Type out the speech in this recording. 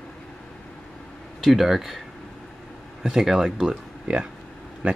Too dark. I think I like blue. Yeah.